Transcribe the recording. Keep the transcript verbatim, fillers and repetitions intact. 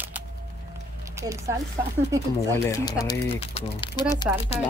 El salsa. Como huele rico. Pura salsa.